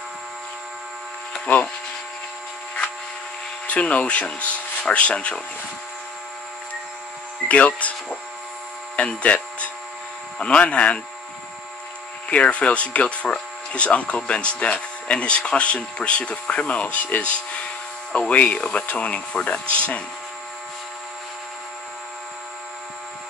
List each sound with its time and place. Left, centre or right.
3.6 s speech: left
7.4 s speech: left
8.9 s a sound: left
10.4 s speech: left
12.3 s speech: left